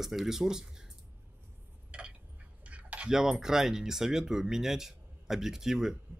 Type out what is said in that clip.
Ресурс. Я вам крайне не советую менять объективы.